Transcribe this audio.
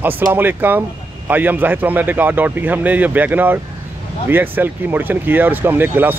अस्सलाम वालेकुम, I am Zahid from car.p। हमने ये वैगनआर VXL की मॉडिफिकेशन की है और इसको हमने ग्लास।